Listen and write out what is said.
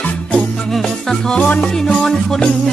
อกสะท้อนที่นอนคน